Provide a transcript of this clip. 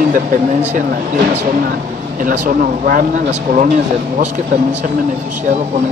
Independencia en la zona urbana, las colonias del bosque también se han beneficiado con